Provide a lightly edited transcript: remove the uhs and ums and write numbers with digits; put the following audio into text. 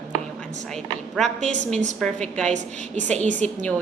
Nyo yung anxiety. Practice means perfect, guys. Isaisip nyo.